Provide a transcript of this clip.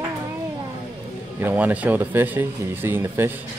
You don't want to show the fishes? You seeing the fish?